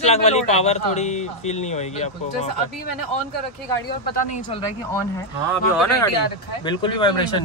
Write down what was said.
लाख वाली पावर थोड़ी फील नहीं होएगी आपको। जैसे अभी मैंने ऑन कर रखी है गाड़ी और पता नहीं चल रहा है कि ऑन है। हाँ अभी ऑन है गाड़ी, बिल्कुल भी वाइब्रेशन।